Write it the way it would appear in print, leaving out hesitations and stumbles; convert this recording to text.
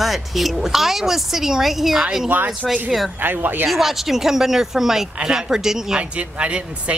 I was sitting right here and he was right here. You watched him come under from my camper, didn't you? I didn't say